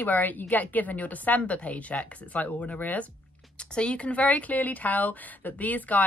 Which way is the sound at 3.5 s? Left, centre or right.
Left.